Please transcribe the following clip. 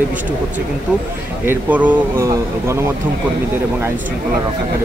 বৃষ্টি হচ্ছে, কিন্তু এরপরও গণমাধ্যম কর্মীদের এবং আইন শৃঙ্খলা রক্ষাকারী।